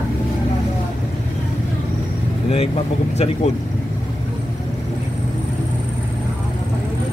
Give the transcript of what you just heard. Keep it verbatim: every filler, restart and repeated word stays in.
Sila nagpapagupit sa likod.